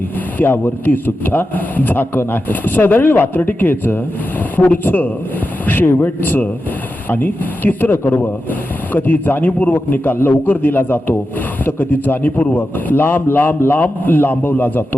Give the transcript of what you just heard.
त्यावरती सुद्धा झाकण आहे. सदरील वात्रटिकेचं पुढचं, शेवटचं आणि तिसरं कडवं, कधी जाणीवपूर्वक निकाल लवकर दिला जातो तर कधी जाणीवपूर्वक लांब लांब लांब लांबवला जातो.